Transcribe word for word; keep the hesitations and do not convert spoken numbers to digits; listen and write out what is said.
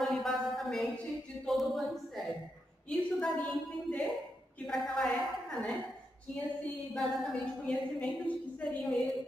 Ali basicamente de todo o planisfério. Isso daria a entender que para aquela época, né, tinha-se basicamente conhecimento de que seriam.